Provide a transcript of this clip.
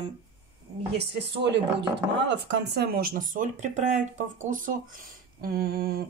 Если соли будет мало, в конце можно соль приправить по вкусу.